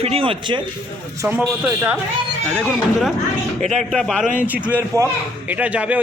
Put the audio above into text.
Fitting হচ্ছে সম্ভবত এটা। দেখুন বন্ধুরা, এটা একটা 12 ইঞ্চি 2 এর পপ, এটা যাবে।